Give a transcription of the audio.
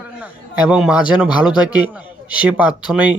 এবং মা যেন ভালো থাকে সে প্রার্থনাই।